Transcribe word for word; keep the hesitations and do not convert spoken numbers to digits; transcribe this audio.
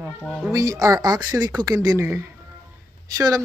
We are actually cooking dinner. Show them.